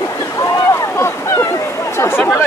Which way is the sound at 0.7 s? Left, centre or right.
Left.